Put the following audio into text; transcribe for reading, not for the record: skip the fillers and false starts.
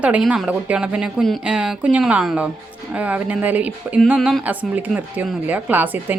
തുടങ്ങി. നമ്മുടെ കുട്ടികളെ പിന്നെ കുഞ്ഞുങ്ങളാണല്ലോ, അവരെന്തായാലും ഇപ്പം ഇന്നൊന്നും അസംബ്ലിക്ക് നിർത്തിയൊന്നുമില്ല, ക്ലാസ്സിൽ തന്നെ.